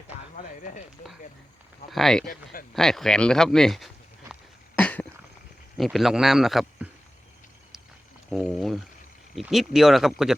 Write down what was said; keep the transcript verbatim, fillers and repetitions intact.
ให้ให้แขวนเลยครับนี่ นี่เป็นร่องน้ำนะครับ โอ้ย อีกนิดเดียวนะครับ ก็จะ